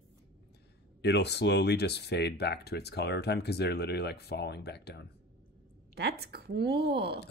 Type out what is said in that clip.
It'll slowly just fade back to its color over time because they're literally like falling back down. That's cool.